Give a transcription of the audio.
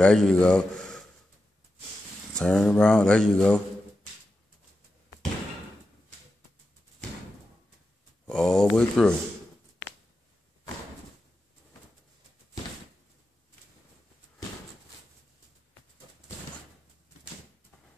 There you go. Turn around. There you go. All the way through.